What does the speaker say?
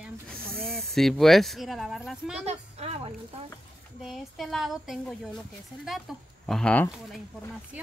Poder Sí, pues. Ir a lavar las manos. Ah, bueno, entonces. De este lado tengo yo lo que es el dato. Ajá. O la información.